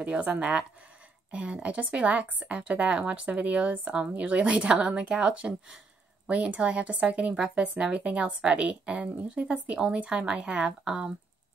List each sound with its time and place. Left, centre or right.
0.0 s speech: right